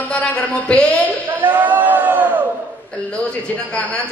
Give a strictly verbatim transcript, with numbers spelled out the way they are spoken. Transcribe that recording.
Motor anggar mobil telu. Telu, siji nang kanan.